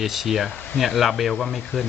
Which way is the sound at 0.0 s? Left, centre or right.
Centre.